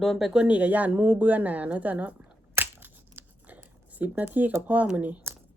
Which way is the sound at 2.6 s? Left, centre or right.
Centre.